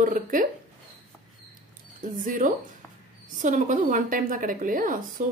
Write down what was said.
இருக்கு 0. ஸோ நமக்கு வந்து ஒன் டைம் தான் கிடைக்கும் இல்லையா? ஸோ.